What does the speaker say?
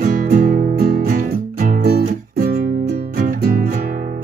(no speech)